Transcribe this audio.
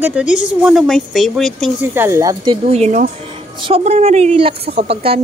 Ito, this is one of my favorite things that I love to do. Sobrang nare-relax ako pagka